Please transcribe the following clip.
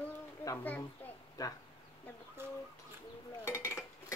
ตำบักหุ่งจ้ะ ตำบักหุ่งฝีมือแม่